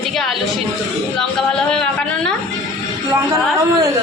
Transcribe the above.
এদিকে আলু সিদ্ধ, লঙ্কা ভালোভাবে মাখানো না, লঙ্কা নরম হয়ে গেছে।